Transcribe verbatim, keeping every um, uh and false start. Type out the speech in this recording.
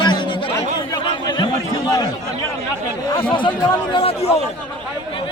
આ સોશિયલ લેવાનું રહેવા દ્યો હવે.